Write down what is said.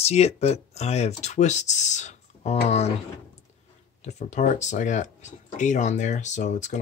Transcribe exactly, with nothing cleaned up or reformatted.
See it, but I have twists on different parts. I got eight on there, so it's gonna